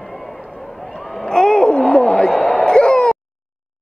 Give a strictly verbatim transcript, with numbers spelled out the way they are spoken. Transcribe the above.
Oh my God!